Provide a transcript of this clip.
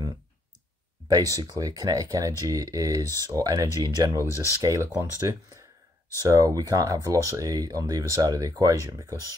Basically, kinetic energy is, or energy in general, is a scalar quantity. So we can't have velocity on the other side of the equation because